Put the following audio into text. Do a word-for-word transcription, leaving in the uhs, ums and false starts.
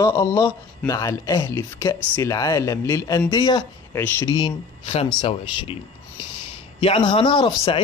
الله مع الأهلي في كأس العالم للأندية عشرين خمسة وعشرين. يعني هنعرف ساعتها.